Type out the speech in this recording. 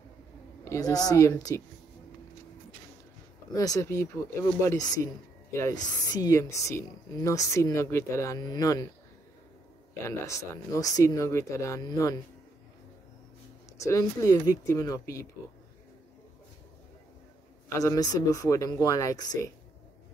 It's the same thing. I say people, everybody sin. It's the same sin. No sin no greater than none. You understand? No sin no greater than none. So them play victim, you know, people. As I said before, them go on like say.